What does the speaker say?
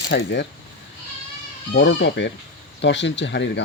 সাইজের বড় টপের 10 ইঞ্চি হাঁড়ির গাছ।